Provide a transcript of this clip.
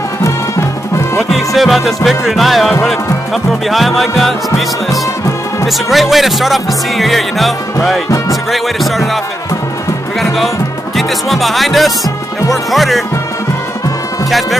What can you say about this victory tonight? What it come from behind like that? Speechless. It's a great way to start off the senior year, you know? Right. It's a great way to start it off, and we got to go get this one behind us and work harder. Catch.